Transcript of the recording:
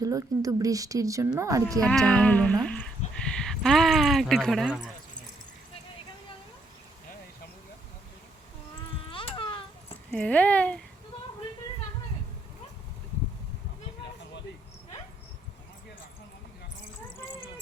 কিন্তু বৃষ্টির জন্য আর কি আর যাওয়া হলো না। একটু ঘোড়া। হ্যাঁ।